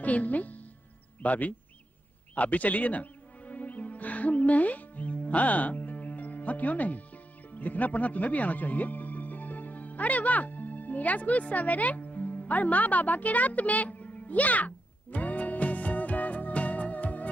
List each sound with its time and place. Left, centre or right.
0.0 s speech: left
2.3 s music: left